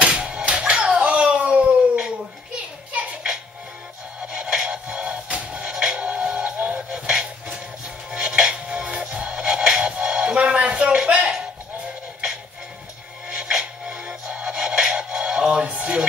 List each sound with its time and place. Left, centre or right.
0.0 s music: right
4.3 s music: centre